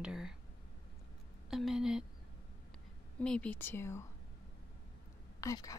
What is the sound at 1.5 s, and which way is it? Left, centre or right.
Speech, centre.